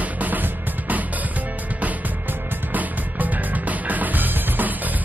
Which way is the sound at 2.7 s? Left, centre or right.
Right.